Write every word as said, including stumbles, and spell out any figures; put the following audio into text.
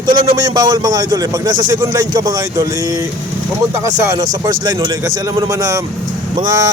Ito lang naman yung bawal, mga idol eh. Pag nasa second line ka, mga idol, eh, pumunta ka sa ano, sa first line uli kasi alam mo naman na mga.